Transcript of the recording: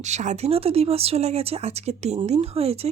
স্বাধীনতা দিবস চলে গেছে, আজকে 3 দিন হয়েছে।